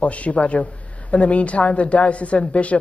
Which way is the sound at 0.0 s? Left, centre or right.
Left.